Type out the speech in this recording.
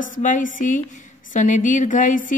Bye see, સને દીર્ઘાઈ C.